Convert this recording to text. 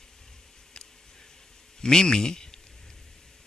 Mimi.